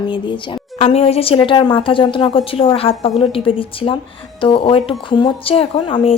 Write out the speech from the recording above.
দিয়েছে। আমি ওই যে ছেলেটার মাথা যন্ত্রণা করছিল, ওর হাত পাগুলো টিপে দিচ্ছিলাম, তো ও একটু ঘুমোচ্ছে এখন। আমি।